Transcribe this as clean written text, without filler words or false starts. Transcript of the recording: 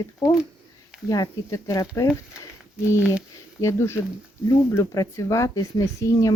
Квітко, я фітотерапевт, і я дуже люблю працювати з насінням.